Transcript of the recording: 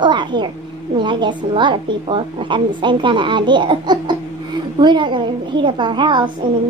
Out here. I mean, I guess a lot of people are having the same kind of idea. We're not going to heat up our house anymore.